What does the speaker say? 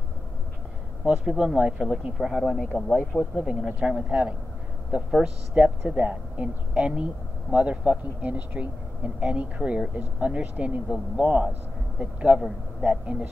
Most people in life are looking for how do I make a life worth living and retirement worth having. The first step to that in any motherfucking industry, in any career, is understanding the laws that govern that industry.